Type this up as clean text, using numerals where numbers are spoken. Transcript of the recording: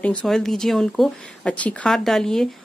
Soil दीजिए उनको, अच्छी खाद डालिए।